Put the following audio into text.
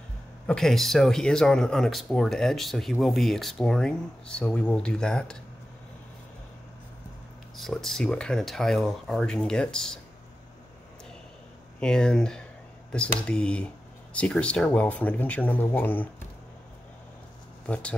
Okay, so he is on an unexplored edge, so he will be exploring, so we will do that. So let's see what kind of tile Arjun gets. And this is the secret stairwell from adventure number 1. But